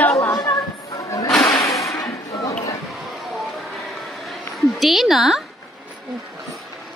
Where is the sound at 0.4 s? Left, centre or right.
Left.